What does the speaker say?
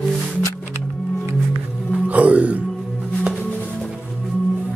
Hayır.